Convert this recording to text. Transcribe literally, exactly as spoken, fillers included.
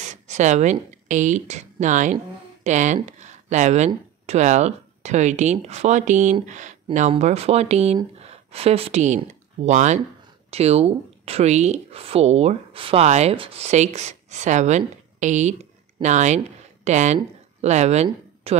seven, eight, nine, ten, eleven, twelve, thirteen, fourteen. Number fourteen. fifteen. one, two, three, four, five, six, seven, eight, nine, ten, eleven, twelve.